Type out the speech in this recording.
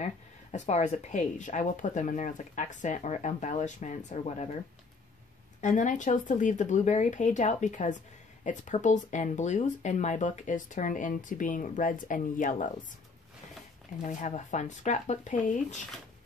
As far as a page, I will put them in there as like accent or embellishments or whatever. And then I chose to leave the blueberry page out because it's purples and blues, and my book is turned into being reds and yellows. And then we have a fun scrapbook page.